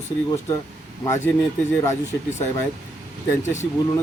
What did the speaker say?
दुसरी गोष्ट, माझे नेते जे राजू शेट्टी साहेब आहेत त्यांच्याशी बोलूनच.